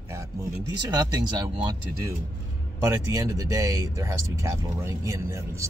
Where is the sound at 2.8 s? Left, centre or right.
Centre.